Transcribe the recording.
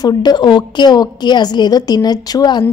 Food okay okay, అసలు ఏదో తినచ్చు.